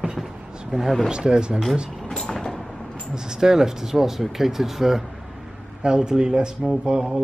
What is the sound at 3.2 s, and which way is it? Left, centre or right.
Speech, centre.